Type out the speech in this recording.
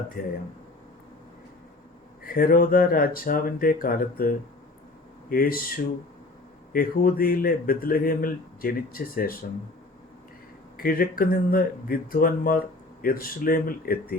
അധ്യായം. ഹെരോദാ രാജാവിന്റെ കാലത്ത് യേശു യെഹൂദ്യയിലെ ബെത്ലഹേമിൽ ജനിച്ച ശേഷം കിഴക്കുനിന്ന് വിദ്വാൻമാർ യെരൂശലേമിൽ എത്തി.